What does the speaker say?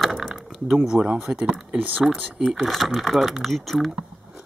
Donc voilà, en fait, elle saute et elle suit pas du tout.